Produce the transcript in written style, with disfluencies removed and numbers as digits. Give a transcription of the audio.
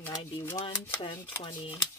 91, 10, 20,